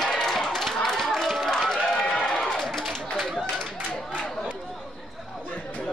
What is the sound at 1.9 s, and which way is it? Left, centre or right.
Run, left.